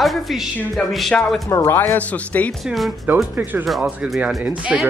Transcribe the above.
Photography shoot that we shot with Mariah, so stay tuned. Those pictures are also going to be on Instagram.